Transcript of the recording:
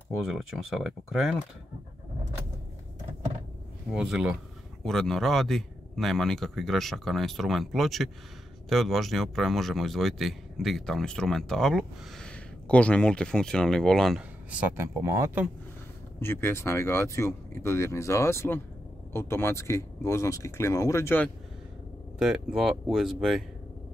Vozilo ćemo sada i pokrenuti. Vozilo uredno radi, nema nikakvih grešaka na instrument ploči, te od važnije opreme možemo izdvojiti digitalnu instrument tablu, kožni multifunkcionalni volan sa tempomatom, GPS navigaciju i dodirni zaslon, automatski dvozonski klima uređaj, te dva USB.